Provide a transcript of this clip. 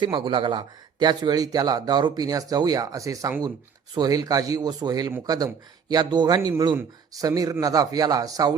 मागू लागला. त्याचवेळी त्याला दारू पिण्यास जाऊया असे सांगून सोहेल काजी व सोहेल मुकादम या दोघांनी मिळून समीर नदाफ याला सावळी.